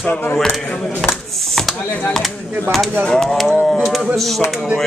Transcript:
Away. Gone away.